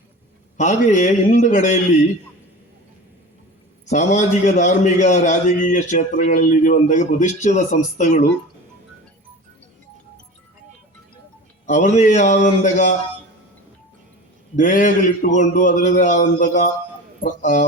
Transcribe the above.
ಹಾಗೆಯೇ ಇನ್ನೊಂದು ಕಡೆಯಲ್ಲಿ ಸಾಮಾಜಿಕ, ಧಾರ್ಮಿಕ, ರಾಜಕೀಯ ಕ್ಷೇತ್ರಗಳಲ್ಲಿರುವಂತಹ ಪ್ರತಿಷ್ಠಿತ ಸಂಸ್ಥೆಗಳು ಅವರದೇ ಆದಂತಹ ಧ್ಯೇಯಗಳಿಟ್ಟುಕೊಂಡು ಅದರದೇ ಆದಂತಹ.